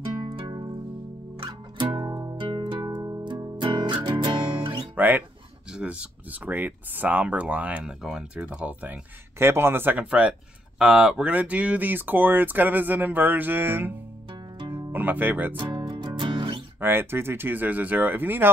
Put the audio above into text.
Right? Just this great somber line that going through the whole thing. Capo on the second fret. We're going to do these chords kind of as an inversion. One of my favorites. All right, 3 3 2 0 0 0. If you need help